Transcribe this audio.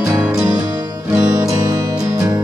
(no speech)